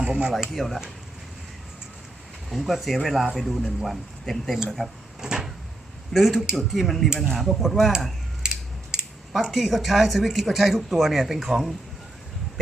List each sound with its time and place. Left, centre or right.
0.0 s speech: centre
0.5 s speech: centre
2.5 s speech: centre
5.2 s cupboard open or close: centre
6.1 s speech: centre
9.4 s speech: centre